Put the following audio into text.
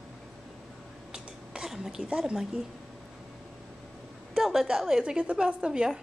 Get that a monkey, that a monkey. Don't let that laser get the best of you.